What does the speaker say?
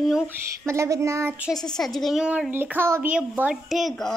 हूँ, मतलब इतना अच्छे से सज गई हूँ और लिखा हुआ भी है बर्थडे गर्ल।